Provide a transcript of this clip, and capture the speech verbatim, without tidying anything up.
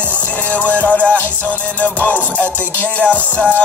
Here with all the ice on in the booth at the gate outside.